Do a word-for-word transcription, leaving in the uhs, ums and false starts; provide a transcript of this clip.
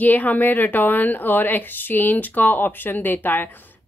ये हमें रिटर्न और एक्सचेंज का ऑप्शन देता है।